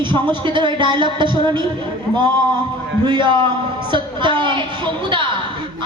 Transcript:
সংস্কৃতের ওই ডায়লগটা শোনোনি? ম ভ্রুয়ং সত্যম। শম্ভুদা।